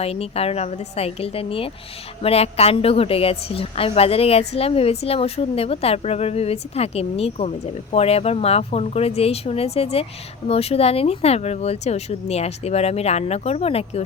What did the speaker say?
হয়নি, কারণ আমাদের সাইকেলটা নিয়ে মানে এক কাণ্ড ঘটে গেছিলো। আমি বাজারে গেছিলাম, ভেবেছিলাম ওষুধ নেবো, তারপর আবার ভেবেছি থাক এমনিই কমে যাবে। পরে আবার মা ফোন করে যেই শুনেছে যে আমি ওষুধ আনিনি, তারপরে বলছে ওষুধ নিয়ে আসতে। এবার আমি রান্না করবো নাকি।